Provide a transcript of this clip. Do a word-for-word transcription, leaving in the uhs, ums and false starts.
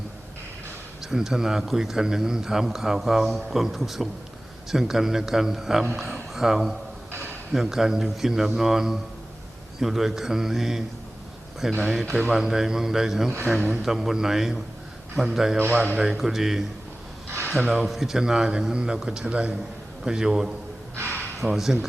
สนทนาคุยกันอย่างนั้นถามข่าวข่าวความทุกข์สุขซึ่งกันและกันถามข่าวข่าว เรื่องการอยู่กินหลับนอน อยู่ด้วยกันนี่ ไปไหนไปบ้านใดเมืองใดแห่งหนตำบลไหน บ้านใดอาวาสใดก็ดี ถ้าเราพิจารณาอย่างนั้นเราก็จะได้ประโยชน์ ต่อซึ่ง